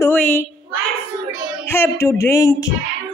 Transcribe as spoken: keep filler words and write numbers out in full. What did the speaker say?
We have to drink?